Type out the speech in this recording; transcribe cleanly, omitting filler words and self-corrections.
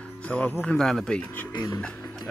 So I was walking down the beach in